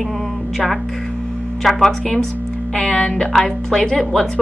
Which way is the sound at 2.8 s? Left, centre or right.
Centre.